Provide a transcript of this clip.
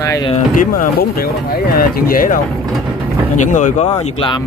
Nay kiếm 4 triệu không phải chuyện dễ đâu. Những người có việc làm.